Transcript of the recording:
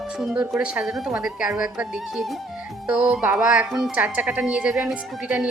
সুন্দর করে সাজানো, তোমাদেরকে আরও একবার দেখিয়ে দিই। তো বাবা এখন চার চাকাটা নিয়ে যাবে, আমি স্কুটিটা নিয়ে।